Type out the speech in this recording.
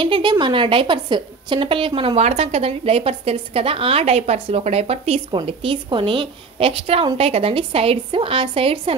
ఏంటంటే మన డైపర్స్ చిన్నపిల్లలకి మనం వాడతాం కదండి డైపర్స్, తెలుసు కదా. ఆ డైపర్స్లో ఒక డైపర్ తీసుకోండి. తీసుకొని ఎక్స్ట్రా ఉంటాయి కదండి సైడ్స్, ఆ సైడ్స్.